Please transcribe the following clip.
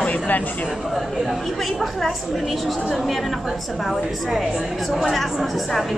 Friendship. Iba-iba klaseng relationship na meron ako sa bawat isa eh. So wala akong masasabi.